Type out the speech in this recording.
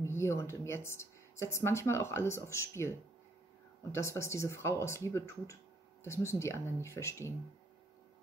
Hier und im Jetzt, setzt manchmal auch alles aufs Spiel. Und das, was diese Frau aus Liebe tut, das müssen die anderen nicht verstehen.